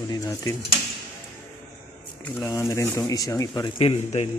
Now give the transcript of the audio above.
Kunin natin. Kailangan na rin itong isang ipa-refill dahil